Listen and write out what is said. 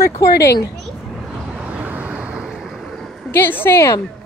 Recording. Get Sam.